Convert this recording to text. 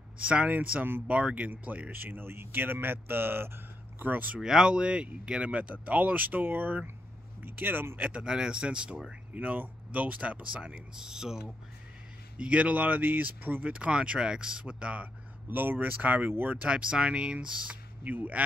Signing some bargain players. You know, you get them at the grocery outlet, you get them at the dollar store, you get them at the 99-cent store. You know, those type of signings. So you get a lot of these prove it contracts with the low risk, high reward type signings. You